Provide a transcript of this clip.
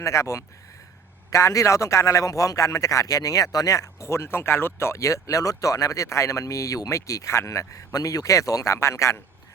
นะครับผม การที่เราต้องการอะไรพร้อมๆกันมันจะขาดแคลนอย่างเงี้ยตอนเนี้ยคนต้องการรถเจาะเยอะแล้วรถเจาะในประเทศไทยนะมันมีอยู่ไม่กี่คันนะมันมีอยู่แค่2-3 พันคัน